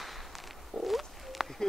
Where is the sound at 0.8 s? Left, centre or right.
Centre.